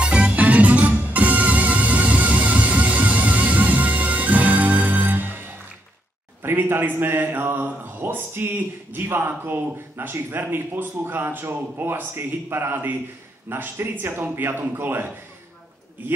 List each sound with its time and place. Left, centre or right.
0.0 s music: right
6.4 s speech: right